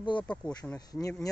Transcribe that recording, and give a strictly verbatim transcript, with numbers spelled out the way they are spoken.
Было покошено. Не, не.